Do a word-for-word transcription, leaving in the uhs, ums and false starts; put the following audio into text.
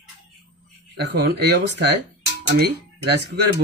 এখন এই অবস্থায় আমি রাইস কুকারে।